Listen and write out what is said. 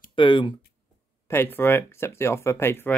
Boom. Paid for it. Accept the offer, paid for it.